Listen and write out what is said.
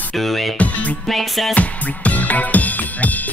Do it. Makes us.